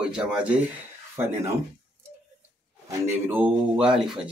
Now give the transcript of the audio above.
Jamaje fanenam, hande miɗo wali fajiri.